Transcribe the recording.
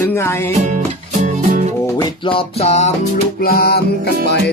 รือไง โควิดรอบสามลุกลามกันไป